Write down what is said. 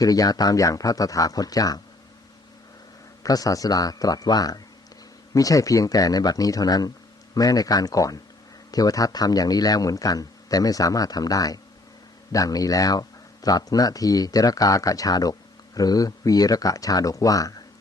กิริยาตามอย่างพระตถาคตเจ้า พระศาสดาตรัสว่า มิใช่เพียงแต่ในบัดนี้เท่านั้นแม้ในการก่อนเทวทัตทำอย่างนี้แล้วเหมือนกันแต่ไม่สามารถทำได้ ดังนี้แล้วตรัสณทีจรกากชาดกหรือวีรกชาดกว่า